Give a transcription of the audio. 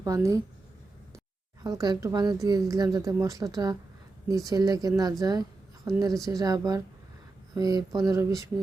পানি, হালকা একটু পানি দিয়ে দিলাম যাতে মশলাটা নিচে লেগে না যায়। এখন নেড়ে চেড়ে আবার আমি 15-20 মিনিট।